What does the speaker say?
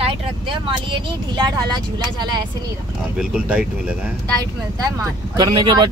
Tight रखते हैं माल, ये नहीं ढीला ढाला झूला झाला ऐसे नहीं रखते। हाँ बिल्कुल टाइट मिलेगा। टाइट मिलता है माल। करने के बाद।